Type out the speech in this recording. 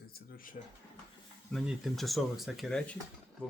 Це тут ще на ній тимчасово всякі речі, бо